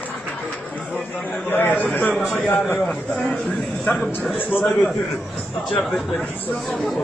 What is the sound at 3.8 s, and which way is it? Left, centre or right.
Speech, left.